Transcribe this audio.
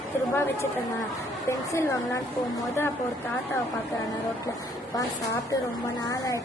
10 ரூபாய் வச்சுட்டு இருந்தான். பென்சில் வாங்கலான்னு போகும்போது அப்போ ஒரு தாத்தாவை பார்க்குறாங்க ரோட்டில். பா, சாப்பிட்டு ரொம்ப நாள் ஆயிடுச்சு.